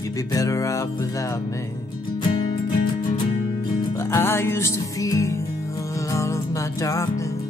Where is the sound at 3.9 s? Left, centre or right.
Centre.